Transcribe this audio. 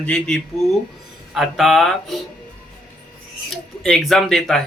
म्हणजे दीपू आता एक्झाम देत आहे.